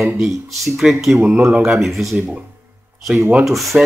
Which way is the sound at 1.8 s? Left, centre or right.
Centre.